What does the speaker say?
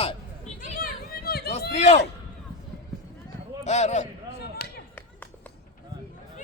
Прострел!